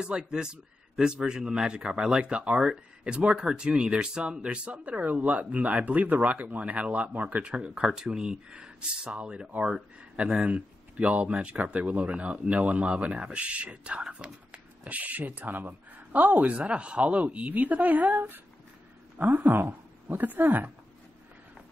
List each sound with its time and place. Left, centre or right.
0.0 s speech: centre; by 20.7 s right